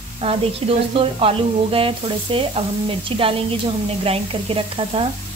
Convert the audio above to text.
देखिए दोस्तों, आलू हो गए थोड़े से। अब हम मिर्ची डालेंगे जो हमने ग्राइंड करके रखा था।